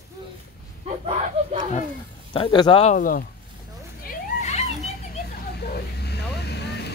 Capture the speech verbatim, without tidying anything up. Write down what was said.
I think that's all of them.